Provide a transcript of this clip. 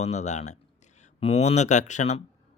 വുന്നതാണ്. 3 കക്ഷണം.